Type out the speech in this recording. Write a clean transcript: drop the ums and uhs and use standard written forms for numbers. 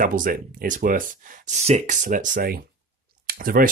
Doubles it. It's worth 6, let's say. It's a very